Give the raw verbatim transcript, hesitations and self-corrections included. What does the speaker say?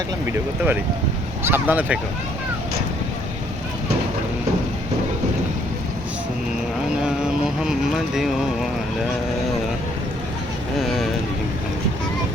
থাকলাম, ভিডিও করতে পারি, সাবধানে থেকো। على محمد وعلى آل محمد.